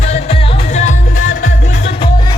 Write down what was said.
आमच्या अंगात घुसखोर.